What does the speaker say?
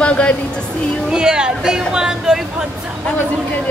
I need to see you. Yeah, Diwango yupo. I was in Kenya.